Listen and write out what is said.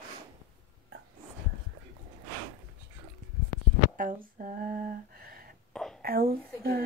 Elsa. Elsa.